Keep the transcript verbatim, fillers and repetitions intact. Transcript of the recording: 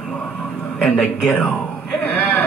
In the ghetto.